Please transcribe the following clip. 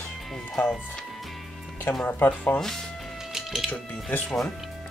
We have the camera platform, which would be this one.